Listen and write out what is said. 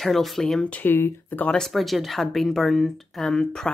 Eternal flame to the goddess Brigid had been burned prior.